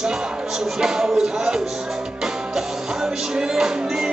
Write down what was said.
Zaak, zijn vrouw, het huis, dat huisje in die.